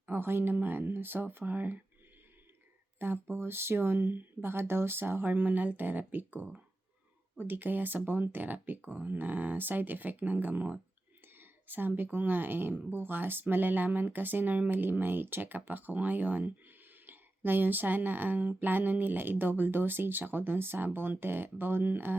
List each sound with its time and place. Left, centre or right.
0.0 s speech: right
3.0 s speech: right
11.3 s a sound: right
12.1 s speech: right